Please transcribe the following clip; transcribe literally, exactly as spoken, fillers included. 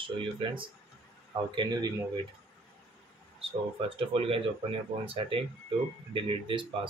Show you friends how can you remove it. So first of all guys, open your phone setting to delete this password.